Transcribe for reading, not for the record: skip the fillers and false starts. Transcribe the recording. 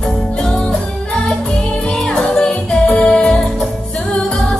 どんな君を見て過ご。